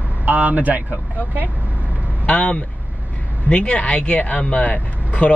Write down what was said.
A Diet Coke. Okay. Then can I get a